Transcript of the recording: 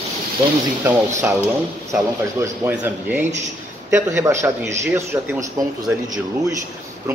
Vamos então ao salão. Salão faz dois bons ambientes. Teto rebaixado em gesso, já tem uns pontos ali de luz para um